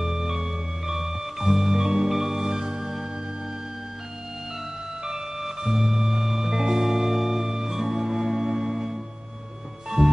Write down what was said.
(no speech)